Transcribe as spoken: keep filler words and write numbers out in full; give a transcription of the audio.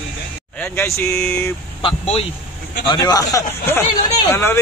Ayan guys, si Pacboy. Oh, di ba? Lodi, Lodi! Ano?